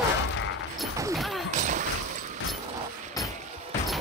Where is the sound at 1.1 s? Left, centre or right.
Centre.